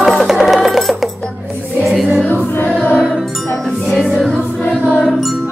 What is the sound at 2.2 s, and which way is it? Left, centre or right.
Choir, left.